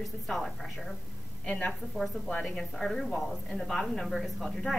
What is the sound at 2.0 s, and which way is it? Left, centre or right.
Speech, centre.